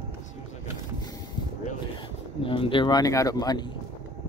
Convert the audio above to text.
Seems like a really No, they're running out of money.